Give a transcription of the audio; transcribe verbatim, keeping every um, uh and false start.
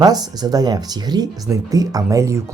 У нас завдання в цій грі знайти Амелію.